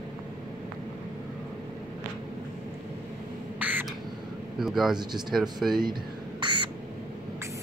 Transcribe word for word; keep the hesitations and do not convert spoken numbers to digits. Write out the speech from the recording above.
Little guys have just had a feed.